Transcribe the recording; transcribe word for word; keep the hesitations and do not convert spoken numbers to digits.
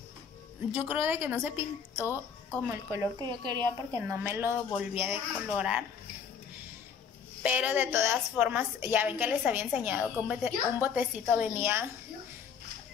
Yo creo de que no se pintó como el color que yo quería porque no me lo volví a decolorar. Pero de todas formas, ya ven que les había enseñado que un botecito venía.